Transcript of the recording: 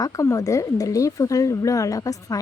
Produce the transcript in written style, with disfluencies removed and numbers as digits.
பார்க்கும்போது இந்த லீஃபுகள் இவ்வளோ அழகாக.